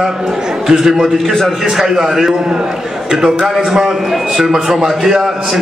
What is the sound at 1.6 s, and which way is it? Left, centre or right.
A man's voice, centre.